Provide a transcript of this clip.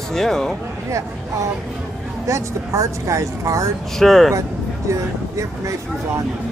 New. Yeah, that's the parts guy's card. Sure. But the information's on there.